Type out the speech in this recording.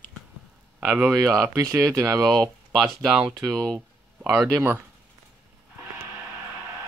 I really appreciate it, and I will pass it down to our Redeemer.